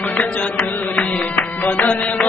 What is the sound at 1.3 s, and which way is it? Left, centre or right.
Music, left.